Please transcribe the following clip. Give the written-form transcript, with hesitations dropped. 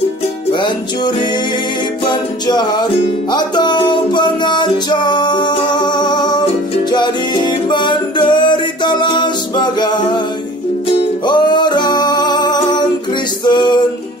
Pencuri, penjahat, atau pengacau. Jadi menderitalah sebagai orang Kristen.